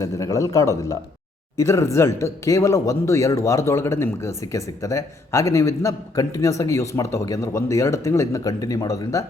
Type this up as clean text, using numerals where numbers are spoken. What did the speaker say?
ದಿನಗಳಲ್ಲಿ ಕಾಡೋದಿಲ್ಲ. ಇದರ ರಿಸಲ್ಟ್ ಕೇವಲ 1-2 ವಾರದೊಳಗಡೆ ನಿಮ್ಗೆ ಸಿಕ್ಕೇ ಸಿಗ್ತದೆ. ಹಾಗೆ ನೀವು ಇದನ್ನ ಕಂಟಿನ್ಯೂಸ್ ಆಗಿ ಯೂಸ್ ಮಾಡ್ತಾ ಹೋಗಿ, ಅಂದರೆ 1-2 ತಿಂಗಳು ಇದನ್ನ ಕಂಟಿನ್ಯೂ ಮಾಡೋದ್ರಿಂದ.